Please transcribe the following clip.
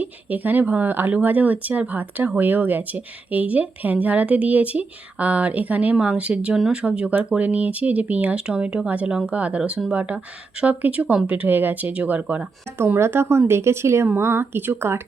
এখানে আলু ভাজা হচ্ছে আর ভাতটা হয়েও গেছে। এই যে ফ্যান ঝাড়াতে দিয়েছি, আর এখানে মাংসের জন্য সব জোগাড় করে নিয়েছি। এই যে পেঁয়াজ, টমেটো, কাঁচা লঙ্কা, আদা রসুন বাটা সব কিছু কমপ্লিট হয়ে গেছে জোগাড় করা। তোমরা তখন দেখেছিলে মা কিছু কাঠ।